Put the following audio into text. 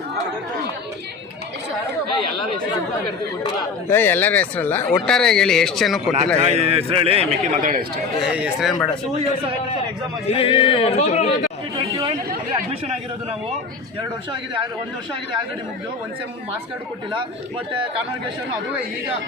ಏ, ಎಲ್ಲರ ಹೆಸರಲ್ಲ, ಒಟ್ಟಾರೆ ಹೇಳಿ, ಎಷ್ಟು ಜನ ಕೊಟ್ಟಿಲ್ಲ? ಹೆಸರು ಹೇಳಿ, ಮಿಕ್ಕಿ ಮಾತಾಡಿ ಅಷ್ಟೇ. ಹೆಸರೇನು ಬೇಡ. 2 ಇಯರ್ಸ್ ಆಗಿದೆ ಸರ್ ಎಕ್ಸಾಮ್ ಆಗಿ. 21 ಅಡ್ಮಿಷನ್ ಆಗಿರೋದು ನಾವು. 2 ವರ್ಷ ಆಗಿದೆ, ಒಂದು ವರ್ಷ ಆಗಿದೆ ಆಲ್ರೆಡಿ ಮುಗ್ದು. ಒಂದು sem marks card ಕೊಟ್ಟಿಲ್ಲ. ಮತ್ತು ಕಾನ್ವೊಕೇಶನ್ ಅದುವೇ ಈಗ.